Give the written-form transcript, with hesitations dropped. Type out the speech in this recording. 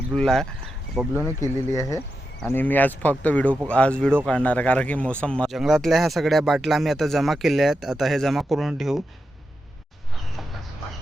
बबलूला, बबलूने केलेली आहे आणि मी आज फक्त व्हिडिओ काढणार आहे, कारण की मोसम. जंगलातल्या ह्या सगळ्या बाटल्या आम्ही आता जमा केल्या आहेत. आता हे जमा करून ठेवू.